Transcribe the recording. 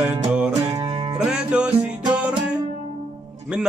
ري دو ري ري دو سي دو ري. من.